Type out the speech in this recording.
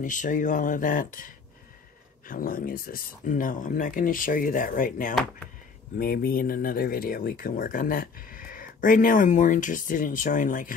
To show you all of that. How long is this? No, I'm not going to show you that right now. Maybe in another video we can work on that. Right now I'm more interested in showing like